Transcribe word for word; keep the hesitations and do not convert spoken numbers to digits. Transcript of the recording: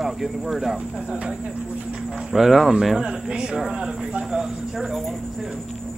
Out, getting the word out. Right on, man. Yes, sir. Run out of uh, material, one of the two.